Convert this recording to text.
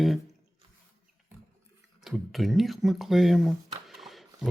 Тут до ніг ми клеїмо.